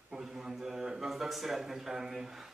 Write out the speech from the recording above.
Úgymond gazdag szeretnék lenni.